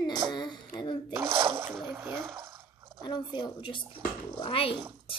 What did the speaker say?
Nah, I don't think so to live here. I don't feel just right.